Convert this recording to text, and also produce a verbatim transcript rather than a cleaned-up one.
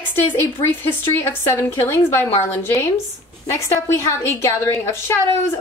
Next is A Brief History of Seven Killings by Marlon James. Next up we have A Gathering of Shadows.